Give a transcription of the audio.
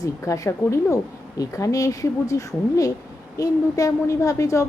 জিজ্ঞাসা করিল, এখানে এসে বুঝি শুনলে? ইন্দু তেমনই ভাবে।